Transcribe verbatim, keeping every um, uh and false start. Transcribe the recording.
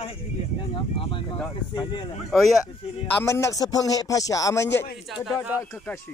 Oh ya, aman nak sephang he phasha aman ye.